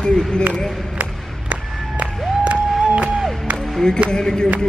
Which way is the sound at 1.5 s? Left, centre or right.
Right.